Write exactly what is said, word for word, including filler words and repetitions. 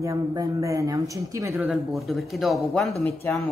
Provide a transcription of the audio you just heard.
Andiamo ben bene a un centimetro dal bordo, perché dopo quando mettiamo